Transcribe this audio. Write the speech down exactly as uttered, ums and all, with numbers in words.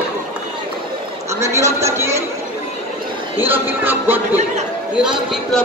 আমরা নীরব থাকি, নীরব বিপ্লব ঘটবে, নীরব বিপ্লব।